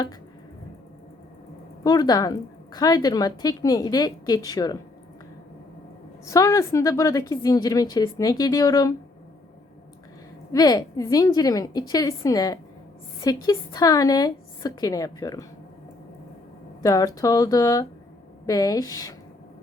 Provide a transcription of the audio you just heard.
Buradan kaydırma tekniği ile geçiyorum. Sonrasında buradaki zincirimin içerisine geliyorum. Ve zincirimin içerisine 8 tane sık iğne yapıyorum. 4 oldu. 5.